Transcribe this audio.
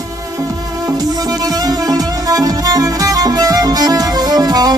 (no speech)